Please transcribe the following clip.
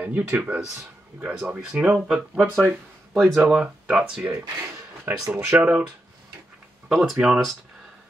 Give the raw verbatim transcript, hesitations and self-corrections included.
And YouTube, as you guys obviously know, but website, bladezilla dot C A. Nice little shout out. But let's be honest,